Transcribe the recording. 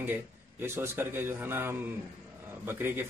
ये सोच करके जो है ना हम बकरी के।